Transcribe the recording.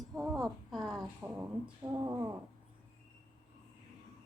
ชอบค่ะ ของชอบ